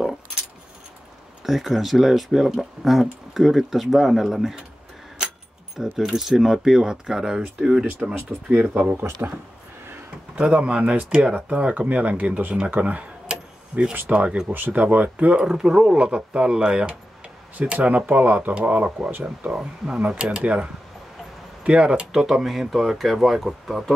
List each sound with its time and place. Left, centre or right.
1.4 s speech: centre
5.8 s speech: centre; by 8.5 s right
8.7 s speech: right
10.3 s speech: right
12.7 s a sound: right
14.0 s speech: right
14.5 s speech: right
15.4 s speech: centre
17.8 s speech: right
21.6 s speech: right
22.1 s speech: centre